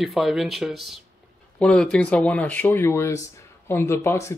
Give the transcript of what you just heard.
5 inches. One of the things I want to show you is on the box it